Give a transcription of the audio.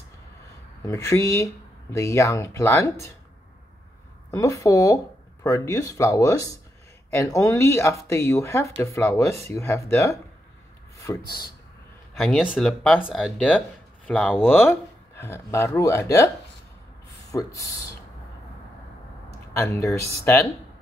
Number three, the young plant. Number four, produce flowers. And only after you have the flowers, you have the fruits. Hanya selepas ada flower, baru ada fruits. Understand?